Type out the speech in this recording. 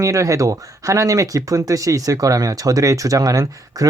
해도 하나님의 깊은 뜻이 있을 거라며 저들의 주장하는.